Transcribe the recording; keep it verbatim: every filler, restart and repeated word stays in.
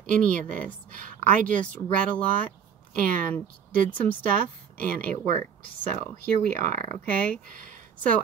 any of this. I just read a lot and did some stuff and it worked. So here we are, okay? So